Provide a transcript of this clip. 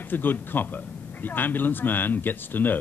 The good copper, the ambulance man gets to know.